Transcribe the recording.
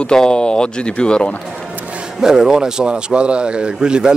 Oggi di più Verona. Beh, Verona insomma è una squadra che qui il livello